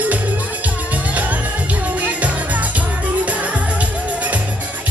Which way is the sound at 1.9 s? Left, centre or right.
Right.